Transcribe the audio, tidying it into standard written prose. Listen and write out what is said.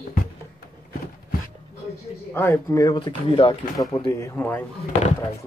Ah, primeiro eu vou ter que virar aqui pra poder arrumar atrás, né?